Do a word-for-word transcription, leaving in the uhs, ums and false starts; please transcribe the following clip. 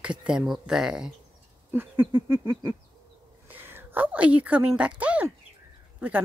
Look at them up there. Oh, are you coming back down? We're gonna